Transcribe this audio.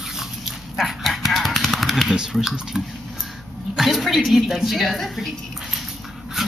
Look at this, where's his teeth? He has pretty teeth, doesn't she? She does have pretty teeth.